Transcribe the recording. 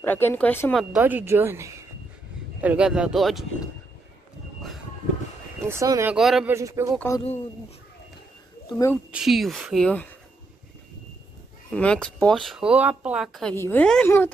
Pra quem não conhece, é uma Dodge Journey. Tá ligado? Da Dodge. Então, né? Agora a gente pegou o carro do meu tio, filho. Um EcoSport. Ô, a placa aí. É, mano.